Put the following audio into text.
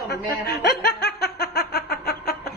แม่นะ